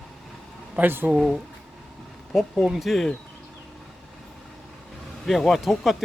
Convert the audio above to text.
ไปสู่ ภพภูมิที่ เรียกว่าทุกขติ